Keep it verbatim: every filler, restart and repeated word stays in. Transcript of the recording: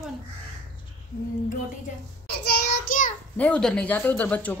रोटी जा जाएगा क्या? नहीं, उधर नहीं जाते, उधर बच्चों।